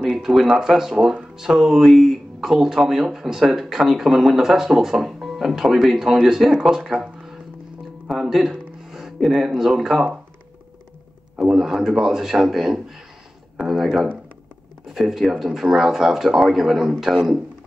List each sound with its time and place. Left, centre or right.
0.6 s speech: centre
8.1 s a sound: centre
11.3 s speech: centre
13.6 s speech: right
14.9 s speech: centre